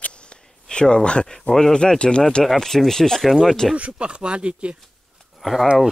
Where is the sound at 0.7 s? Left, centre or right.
Left.